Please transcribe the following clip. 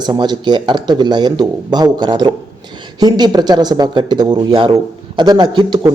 ಸಮಾಜಕ್ಕೆ ಅರ್ಥವಿಲ್ಲ ಎಂದು ಭಾವುಕರಾದರು. ಹಿಂದಿ ಪ್ರಚಾರ ಸಭಾ ಕಟ್ಟಿದವರು ಯಾರು? ಅದನ್ನು ಕಿತ್ತುಕೊಂಡು.